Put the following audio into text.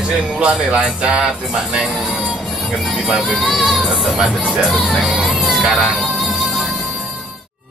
Sing mulane lancar, cuma neng ngendi mampir rada macet jalur neng sekarang.